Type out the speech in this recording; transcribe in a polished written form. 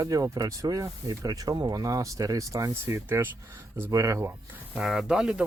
Радіо працює, і причому вона старі станції теж зберегла. Далі.